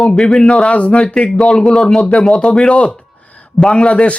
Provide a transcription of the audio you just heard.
বিভিন্ন রাজনৈতিক দলগুলোর মধ্যে মতবিরোধ বাংলাদেশ।